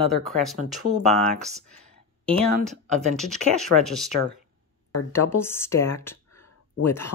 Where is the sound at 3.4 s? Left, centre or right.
Left.